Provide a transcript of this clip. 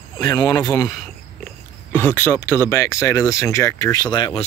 And one of them hooks up to the back side of this injector, so that was